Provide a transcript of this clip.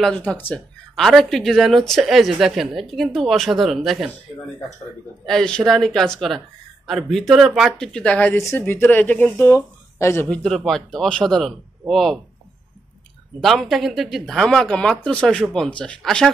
Palazzo থাকছে। আর একটি design হচ্ছে এই যে দেখেন, এটি কিন্তু অসাধারণ। দেখেন এই সেরানি কাজ করা। আর ভিতরের পার্টটি একটু দেখাই দিচ্ছি। ভিতরে এটা কিন্তু এই যে ভিতরের পার্টটা অসাধারণ। ও দামটা কিন্তু একটি ধামাকা, মাত্র 650। আশা।